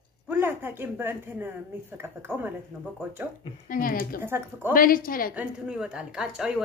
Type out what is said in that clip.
ቡላ አታውቂም? በእንትን የሚፈቀፈቀው ማለት ነው። በቆጮ እኔ አላውቅም፣ ተፈቅፍቆ በልቼ አላውቅም። እንትኑ ይወጣል፣ ቃጫው።